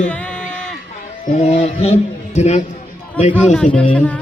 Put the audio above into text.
ออกครับชนะไม่เข้าเสมอ